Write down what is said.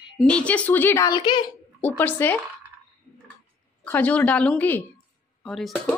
नीचे सूजी डाल के ऊपर से खजूर डालूंगी और इसको।